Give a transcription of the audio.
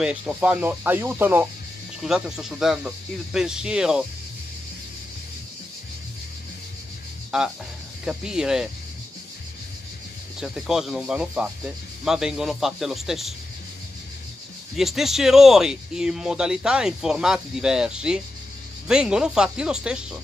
Questo fanno, aiutano, scusate sto sudando, il pensiero a capire che certe cose non vanno fatte, ma vengono fatte lo stesso. Gli stessi errori in modalità e in formati diversi vengono fatti lo stesso.